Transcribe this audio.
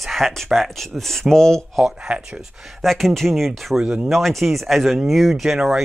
Hatchbacks, the small hot hatches. That continued through the 90s as a new generation.